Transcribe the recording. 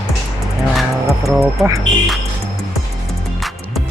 Ayan, mga katropa.